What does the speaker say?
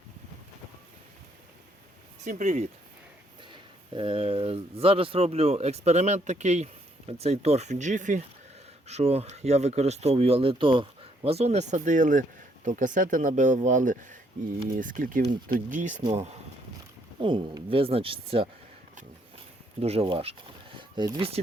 Всім привіт! Зараз роблю експеримент такий, цей торф Джифі, що я використовую, але то вазони садили, то касети набивали, і скільки він тут дійсно, ну, визначиться дуже важко. 200.